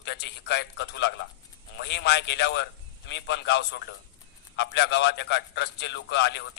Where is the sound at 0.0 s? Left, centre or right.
Left.